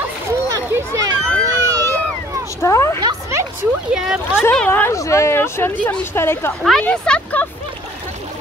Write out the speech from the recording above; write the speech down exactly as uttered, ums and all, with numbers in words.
Čula kiše. Šta? Ja sve čujem. Šta lažeš? Ja nisam ništa rekla. Ajde sad kofe.